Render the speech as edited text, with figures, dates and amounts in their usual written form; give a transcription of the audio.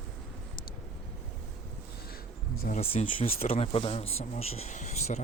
Зараз з іншої сторони подивимося, може всередині.